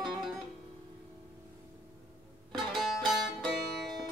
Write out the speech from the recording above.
(no speech)